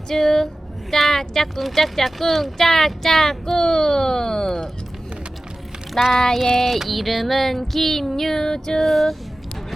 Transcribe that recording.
짝짝꿍 짝짝꿍 짝짝꿍. 나의 이름은 김유주.